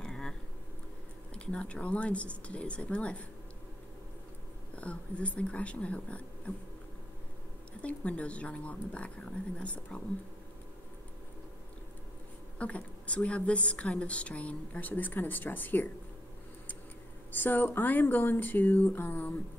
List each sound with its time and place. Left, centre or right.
0.0 s a sound: centre
1.3 s a woman's voice: centre
4.7 s a woman's voice: centre
7.8 s a woman's voice: centre
12.5 s speech: centre
17.3 s speech: left